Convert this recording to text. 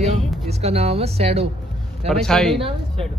इसका नाम है शैडो। परछाई।